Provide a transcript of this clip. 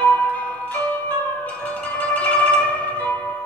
(no speech)